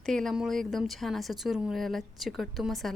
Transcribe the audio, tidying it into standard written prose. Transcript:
तेलामुळे एकदम छान असं चुरमुऱ्याला चिकटतो मसाला.